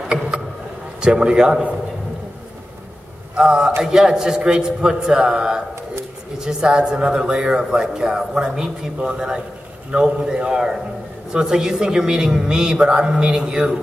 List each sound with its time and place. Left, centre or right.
0.1 s a sound: centre
1.0 s a man's voice: centre
3.3 s a man's voice: centre